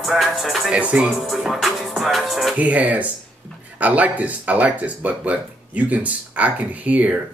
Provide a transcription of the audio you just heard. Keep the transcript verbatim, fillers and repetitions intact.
And see, he has, I like this, I like this, but but you can, I can hear.